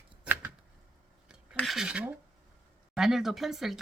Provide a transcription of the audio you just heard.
편쓸고 마늘도 편쓸기.